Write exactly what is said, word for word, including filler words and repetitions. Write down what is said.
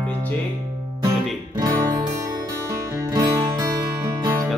Ke C, ke D. Sekali.